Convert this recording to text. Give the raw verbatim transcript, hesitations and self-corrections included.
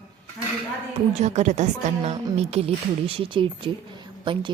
पूजा करत असताना मी केली थोडीशी चिडचिड, पण.